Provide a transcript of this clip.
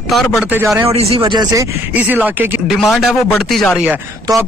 लगातार बढ़ते जा रहे हैं और इसी वजह से इस इलाके की डिमांड है वो बढ़ती जा रही है। तो आप